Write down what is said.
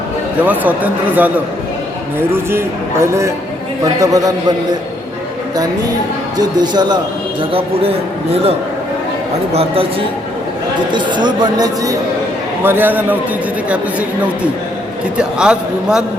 जेव्हा स्वातंत्र्य झालं, नेहरूजी पहिले पंतप्रधान बनले. त्यांनी जे देशाला जगापुढे नेलं आणि भारताची जिथे सूय बनण्याची मर्यादा नव्हती, जिथे कॅपॅसिटी नव्हती, तिथे आज विमान.